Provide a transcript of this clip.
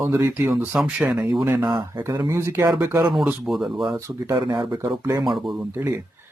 ಒಂದು ರೀತಿ ಒಂದು ಸಂಶಯನೇ, ಇವನೇನಾ, ಯಾಕಂದ್ರೆ ಮ್ಯೂಸಿಕ್ ಯಾರು ಬೇಕಾದ್ರೂ ನುಡಿಸ್ಬೋದಲ್ವಾ, ಸೊ ಗಿಟಾರ್ನ ಯಾರು ಬೇಕಾದ್ರೂ ಪ್ಲೇ ಮಾಡ್ಬೋದು ಅಂತೇಳಿ.